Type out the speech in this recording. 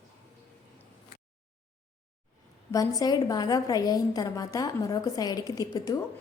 One side బాగా fry అయిన తర్వాత మరొక సైడ్కి తిప్పుతూ.